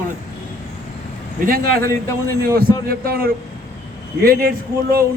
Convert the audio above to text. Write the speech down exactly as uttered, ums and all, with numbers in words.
నిజంగా అసలు ఇంతకుముందు మీరు వస్తారు చెప్తా ఉన్నారు, ఎయిడెడ్ స్కూల్లో.